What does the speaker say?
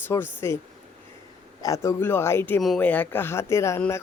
সর্ষে। এতগুলো আইটেম ও একা হাতে রান্না।